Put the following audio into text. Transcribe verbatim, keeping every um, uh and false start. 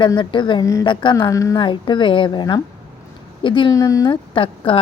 എന്നിട്ട് വെണ്ടക്ക നന്നായിട്ട് വേവണം. ഇതിൽ നിന്ന് തക്കാളി.